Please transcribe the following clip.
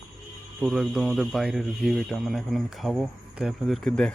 পুরো একদম আমাদের বাইরের ভিউ এটা, মানে এখন আমি খাবো, তাই আপনাদেরকে।